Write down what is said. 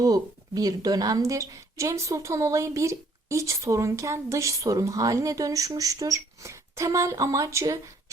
Bir dönemdir. Cem Sultan olayı bir iç sorunken dış sorun haline dönüşmüştür. Temel amacı